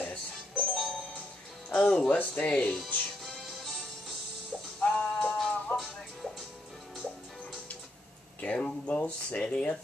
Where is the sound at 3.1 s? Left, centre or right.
Centre.